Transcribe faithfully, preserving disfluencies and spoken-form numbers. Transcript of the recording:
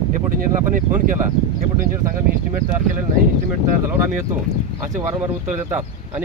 Deputy इंजिनियरला पण phone केला. Deputy engineer सांगा, मी एस्टिमेट तयार केलेलं नाही, एस्टिमेट तयार झाल्यावर आम्ही येतो, असे वारंवार उत्तर देतात आणि.